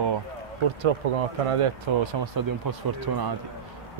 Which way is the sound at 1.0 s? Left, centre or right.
Right.